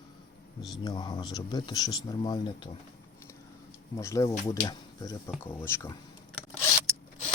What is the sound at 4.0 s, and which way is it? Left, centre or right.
Speech, centre.